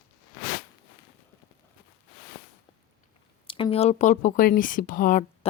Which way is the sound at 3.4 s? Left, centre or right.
Centre.